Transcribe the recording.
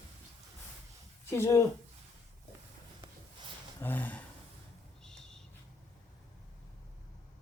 치즈.